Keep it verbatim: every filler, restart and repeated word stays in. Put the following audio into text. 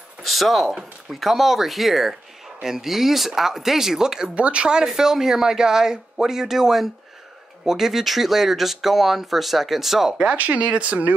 So we come over here and these, uh, Daisy, look, we're trying to film here, my guy. What are you doing? We'll give you a treat later. Just go on for a second. So we actually needed some new